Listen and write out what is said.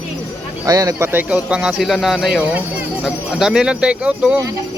Ayan, nagpa-take out pa nga sila nanay oh. Ang dami nilang take out oh.